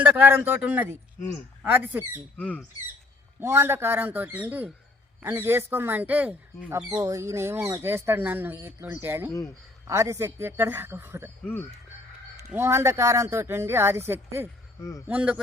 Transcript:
అంధకారంతో ఉన్నది ఆదిశక్తి. మోహంధకారంతో ఉండి నన్ను చేసుకోమంటే అబ్బో ఈయన ఏమో చేస్తాడు నన్ను ఇట్లుంటే అని ఆదిశక్తి ఎక్కడ దాకా పోతా. మోహంధకారంతో ఉండి ఆదిశక్తి ముందుకు.